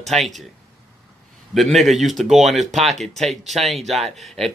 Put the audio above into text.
Tainted. The nigga used to go in his pocket, take change out, and